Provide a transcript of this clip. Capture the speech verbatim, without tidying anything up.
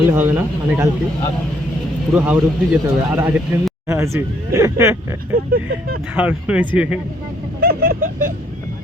হবে না, মানে কালকে পুরো হাওড়া অব্দি যেতে হবে। আর আগের ট্রেন আছে, দারুণ হয়েছে।